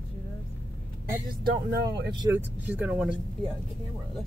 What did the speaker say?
She does. I just don't know if she's gonna want to be on camera.